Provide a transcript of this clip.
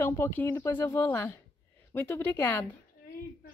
Um pouquinho, depois eu vou lá. Muito obrigada.